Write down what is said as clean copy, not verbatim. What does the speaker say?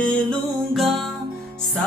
लूंगा।